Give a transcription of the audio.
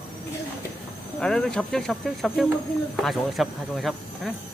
À, sập chứ, sập chứ, sập chứ. Hai xuống sập, hai xuống sập.